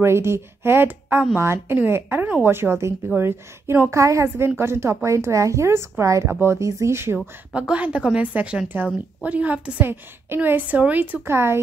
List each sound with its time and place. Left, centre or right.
0.0 s a woman's voice: right
3.9 s speech: right
7.5 s a woman's voice: centre
11.2 s speech: right